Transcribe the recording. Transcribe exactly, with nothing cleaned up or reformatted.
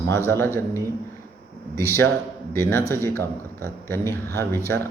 समाजाला ज्यांनी दिशा देण्याचं जे काम करतात त्यांनी हा विचार.